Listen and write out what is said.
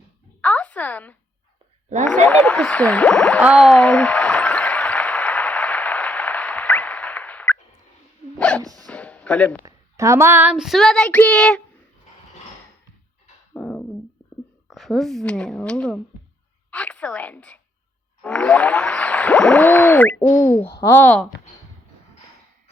Awesome. Lan sen de mi kızsın? Aa. Kalem. Tamam, sıradaki. Kız ne oğlum? Excellent. Oo, oha.